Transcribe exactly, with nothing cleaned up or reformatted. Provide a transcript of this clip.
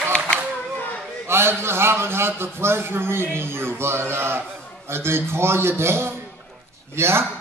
I haven't had the pleasure of meeting you, but uh, they call you Dan? Yeah.